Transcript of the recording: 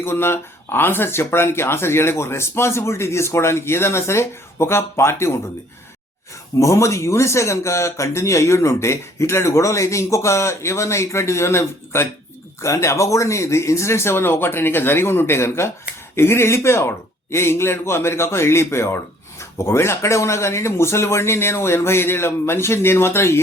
ఉన్న ఆన్సర్ చెప్పడానికి, ఆన్సర్ చేయడానికి, ఒక రెస్పాన్సిబిలిటీ తీసుకోవడానికి ఏదైనా సరే ఒక పార్టీ ఉంటుంది. మొహమ్మద్ యూనిసే కనుక కంటిన్యూ అయ్యి ఉంటే ఇట్లాంటి గొడవలు అయితే ఇంకొక ఏమన్నా ఇట్లాంటివి ఏమైనా అంటే అవ్వకూడని ఇన్సిడెంట్స్ ఏమైనా ఒకటి ఇంకా జరిగి ఉంటే కనుక ఎగిరి వెళ్ళిపోయేవాడు, ఏ ఇంగ్లాండ్కో అమెరికాకో వెళ్ళిపోయేవాడు. ఒకవేళ అక్కడే ఉన్నా కానీ ముసలివాడిని నేను, 85 ఏళ్ల మనిషిని, నేను మాత్రం.